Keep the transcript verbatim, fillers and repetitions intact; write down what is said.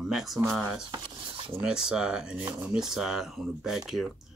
Maximize on that side, and then on this side, on the back here.